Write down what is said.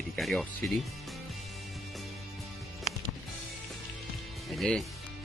Di cariossidi. Vedete?